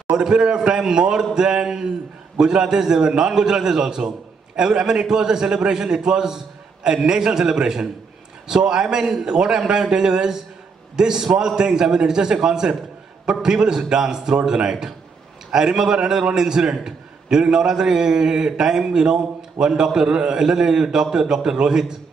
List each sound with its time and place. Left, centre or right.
0.1 s a man's voice: centre